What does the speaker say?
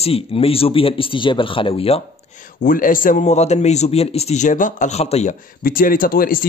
نميزوا بها الاستجابة الخلويه، والاجسام المضادة نميزوا بها الاستجابة الخلطيه. بالتالي تطوير.